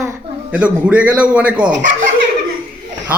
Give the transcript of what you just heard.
এ তো ঘুরে গেলেও মানে কম।